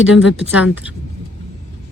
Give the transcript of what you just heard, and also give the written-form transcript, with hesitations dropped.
Йдемо в Епіцентр.